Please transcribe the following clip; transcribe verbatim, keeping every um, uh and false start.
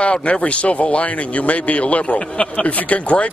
And every silver lining, you may be a liberal. If you can gripe